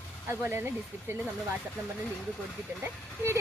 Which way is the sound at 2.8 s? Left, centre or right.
Right.